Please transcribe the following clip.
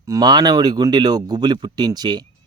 మానవుడి గుండెలో గుబులు పుట్టించే.